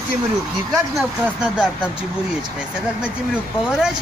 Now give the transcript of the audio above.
Темрюк, не как на Краснодар, там чебуречка есть, а как на Темрюк поворачиваешь.